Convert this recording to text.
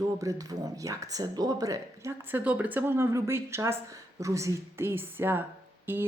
Добре двом. Як це добре, як це добре. Це можна в будь-який час розійтися. І